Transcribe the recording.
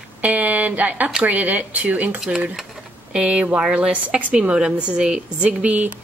And I upgraded it to include a wireless XBee modem. This is a Zigbee